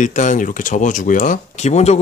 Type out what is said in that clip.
일단 이렇게 접어주고요. 기본적으로.